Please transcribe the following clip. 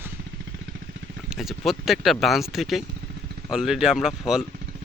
এই যে প্রত্যেকটা ব্রাঞ্চ থেকেই অলরেডি আমরা ফল।